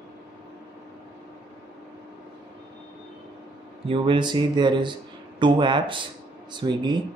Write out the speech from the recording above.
You will see there is two apps, Swiggy.